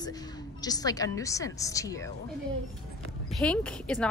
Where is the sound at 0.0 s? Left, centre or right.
Centre.